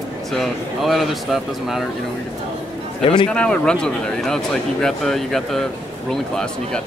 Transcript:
So all that other stuff doesn't matter, you know. And that's kind of how it runs over there, you know. It's like you got the rolling class and you got